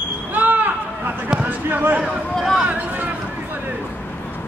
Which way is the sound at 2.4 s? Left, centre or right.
Centre.